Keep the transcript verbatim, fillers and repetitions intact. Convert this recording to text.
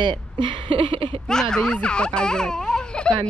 Не надо язык показывать.